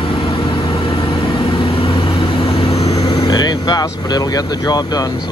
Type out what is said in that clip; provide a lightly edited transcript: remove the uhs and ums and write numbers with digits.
It ain't fast, but it'll get the job done. So